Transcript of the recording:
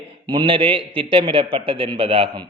முன்னரே திட்டமிடப்பட்டதென்பதாகும்.